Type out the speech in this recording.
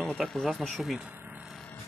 Вот так ужасно шумит.